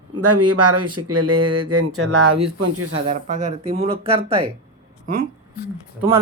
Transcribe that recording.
10वी 12वी शिकलेले, ज्यांच्याला 20-25 हजार पगार, ते मुलं करताय. हं? तुम्हाला.